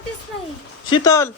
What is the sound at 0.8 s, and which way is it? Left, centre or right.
Speech, centre.